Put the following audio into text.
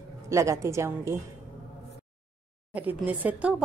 लगाती जाऊंगी। खरीदने से तो।